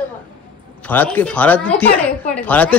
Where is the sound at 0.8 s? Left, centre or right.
Centre.